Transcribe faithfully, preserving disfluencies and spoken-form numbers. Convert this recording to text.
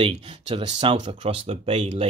To the south across the bay lay.